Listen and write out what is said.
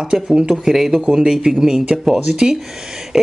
Appunto credo con dei pigmenti appositi.